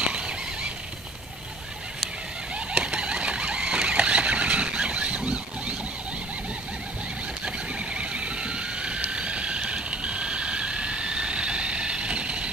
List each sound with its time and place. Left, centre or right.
0.0 s neigh: centre
2.7 s vehicle: centre
7.4 s vehicle: right